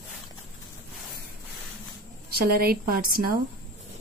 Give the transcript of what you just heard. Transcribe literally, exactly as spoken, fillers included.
Shall I write parts now?